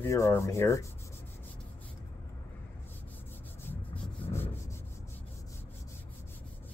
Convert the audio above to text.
Your arm here.